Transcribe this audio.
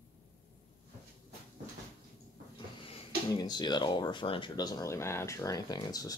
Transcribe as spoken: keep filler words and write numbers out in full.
You can see that all of our furniture doesn't really match or anything. It's just